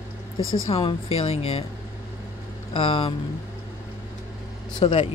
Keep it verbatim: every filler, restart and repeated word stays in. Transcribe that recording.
This is how I'm feeling it. Um, so that